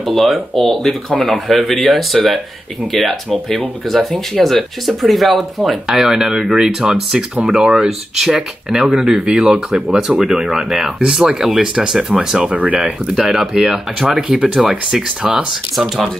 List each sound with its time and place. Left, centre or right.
0.0 s speech: centre
12.4 s speech: right
13.1 s speech: centre